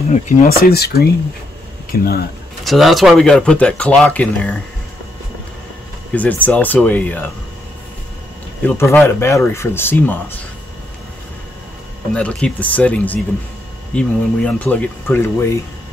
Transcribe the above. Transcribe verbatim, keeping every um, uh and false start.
Can y'all see the screen? You cannot. So that's why we got to put that clock in there, because it's also a, uh, it'll provide a battery for the C MOS, and that'll keep the settings even, even when we unplug it and put it away.